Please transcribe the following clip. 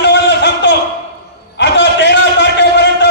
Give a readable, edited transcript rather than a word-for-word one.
बांधवांना सांगतो, आता 13 तारखेपर्यंत.